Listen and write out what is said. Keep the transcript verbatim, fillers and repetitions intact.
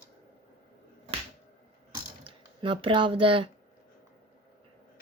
Naprawdę.